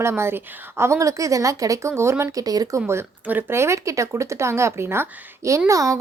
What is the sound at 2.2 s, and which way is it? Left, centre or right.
Speech, right.